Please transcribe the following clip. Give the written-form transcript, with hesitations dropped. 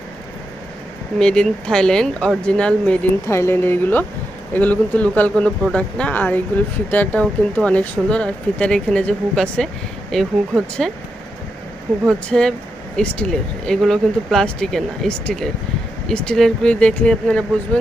Made in Thailand, original made in Thailand. এগুলো কিন্তু local কোনো প্রোডাক্ট না। আর এগুলোর ফিতাটাও কিন্তু অনেক সুন্দর। আর ফিতার এখানে যে হুক আছে, এই হুক হচ্ছে স্টিলের, এগুলো কিন্তু প্লাস্টিকের না, স্টিলের। স্টিলেরগুলি দেখলে আপনারা বুঝবেন।